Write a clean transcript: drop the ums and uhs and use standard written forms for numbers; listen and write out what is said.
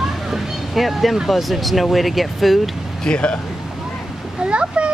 Yep, them buzzards know where to get food. Yeah. Hello, bird.